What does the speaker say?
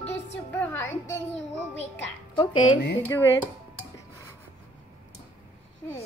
Do super hard, then he will wake up. Okay, you do it.